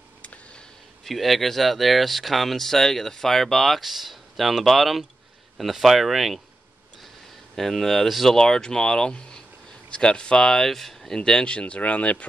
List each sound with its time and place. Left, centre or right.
0.2 s a sound: centre
1.0 s speech: centre
7.5 s speech: centre